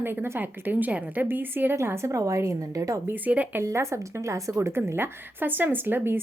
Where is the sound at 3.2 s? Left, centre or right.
Right.